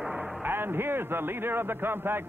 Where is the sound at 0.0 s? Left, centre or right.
Centre.